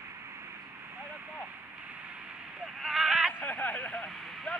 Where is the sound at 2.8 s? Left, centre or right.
Centre.